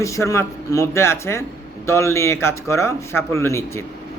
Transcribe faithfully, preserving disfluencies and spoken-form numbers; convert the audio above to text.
শর্মার মধ্যে আছে দল নিয়ে কাজ করো, সাফল্য নিশ্চিত।